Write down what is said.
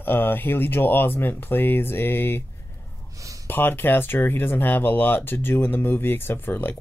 Haley Joel Osment plays a podcaster. He doesn't have a lot to do in the movie except for like